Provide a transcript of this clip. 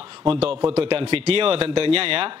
Untuk foto dan video tentunya ya.